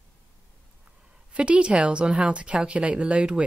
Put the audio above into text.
For details on how to calculate the load width